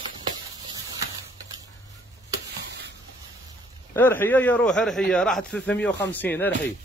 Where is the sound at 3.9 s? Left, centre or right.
Centre.